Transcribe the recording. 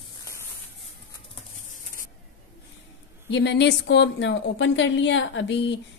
ये मैंने इसको ओपन कर लिया। अभी।